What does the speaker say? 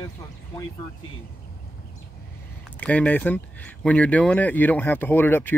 Of 2013. Okay, Nathan, when you're doing it, you don't have to hold it up to